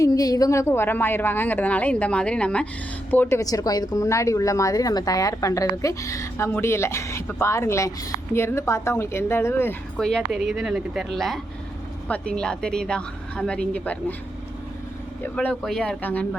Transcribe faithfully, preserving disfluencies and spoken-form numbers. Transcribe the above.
இங்கே இவங்களுக்கும் உரமாயிருவாங்கங்கிறதுனால இந்த மாதிரி நம்ம போட்டு வச்சுருக்கோம். இதுக்கு முன்னாடி உள்ள மாதிரி நம்ம தயார் பண்ணுறதுக்கு முடியலை. இப்போ பாருங்களேன், இங்கேருந்து பார்த்தா உங்களுக்கு எந்த அளவு கொய்யா தெரியுதுன்னு எனக்கு தெரில. பார்த்தீங்களா, தெரியுதா? அது மாதிரி இங்கே பாருங்கள், எவ்வளோ கொய்யா இருக்காங்கன்னு.